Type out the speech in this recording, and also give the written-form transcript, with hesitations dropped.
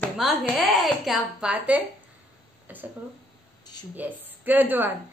दिमाग है, क्या बात है। ऐसा करो, yes, good one.